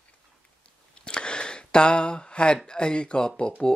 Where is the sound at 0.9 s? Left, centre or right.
Left.